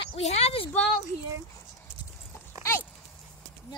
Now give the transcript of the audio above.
We have this ball here. Hey! No.